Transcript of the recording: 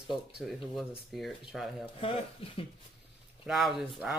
Spoke to if it was a spirit to try to help him. But I